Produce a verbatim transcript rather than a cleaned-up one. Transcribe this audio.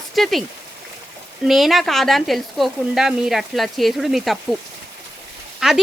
First thing, నేనా కాదా అని తెలుసుకోకుండా మీరు అట్లా చేసుడు మీ తప్పు. అది.